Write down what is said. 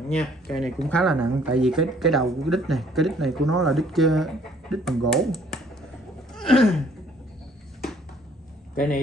Nha. Cây này cũng khá là nặng, tại vì cái đầu của cái đít này, cái đít này của nó là đít bằng gỗ. Cây này.